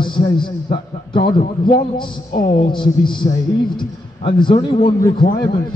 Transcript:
Says that God wants all to be saved, and there's only one requirement.